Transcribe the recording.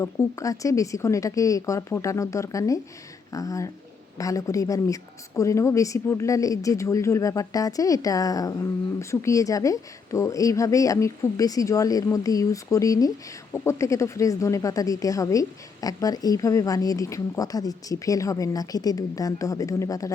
Cook আছে, বেশিক্ষণ এটাকে ফোটানোর দরকার নেই। আর ভালো করে এবার মিক্স করে নেবো। বেশি ফুটলে যে ঝোল ঝোল ব্যাপারটা আছে এটা শুকিয়ে যাবে। তো এইভাবেই আমি খুব বেশি জল এর মধ্যে ইউজ করিনি। ওপর থেকে তো ফ্রেশ ধনে পাতা দিতে হবেই। একবার এইভাবে বানিয়ে দেখুন, কথা দিচ্ছি ফেল হবেন না, খেতে দুর্দান্ত হবে। ধনে পাতাটা।